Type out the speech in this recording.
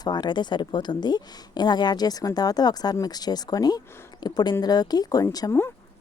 Water అయితే సరిపోతుంది. ఇలాగ యాడ్ చేసుకున్న తర్వాత ఒకసారి మిక్స్ చేసుకొని ఇప్పుడు ఇందులోకి కొంచెము